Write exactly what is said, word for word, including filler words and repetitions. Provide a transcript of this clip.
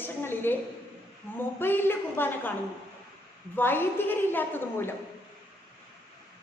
ദേശങ്ങളിലെ മൊബൈലിലെ കുർബാന കാണുന്നു, വൈദികരില്ലാത്തത് മൂലം.